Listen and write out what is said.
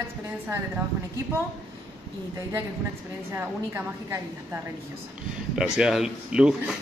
Experiencia de trabajo en equipo y te diría que fue una experiencia única, mágica y hasta religiosa. Gracias, Luz.